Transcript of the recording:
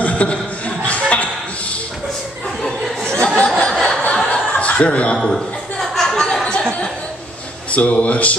It's very awkward. So.